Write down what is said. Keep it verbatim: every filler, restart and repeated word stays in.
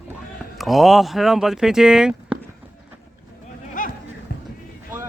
어, 활란 body feinting.